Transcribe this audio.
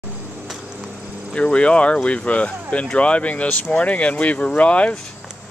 Here we are. We've been driving this morning and we've arrived.